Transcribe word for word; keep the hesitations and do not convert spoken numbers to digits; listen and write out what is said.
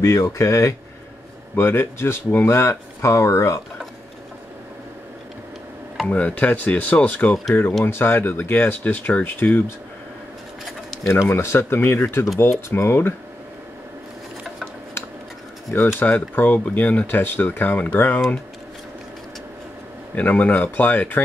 Be okay, but it just will not power up. I'm gonna attach the oscilloscope here to one side of the gas discharge tubes, and I'm gonna set the meter to the volts mode. The other side of the probe again attached to the common ground, and I'm gonna apply a